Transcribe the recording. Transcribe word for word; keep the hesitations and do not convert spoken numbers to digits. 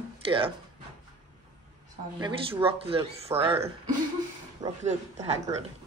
Yeah. So maybe just rock the fro. Rock the, the Hagrid.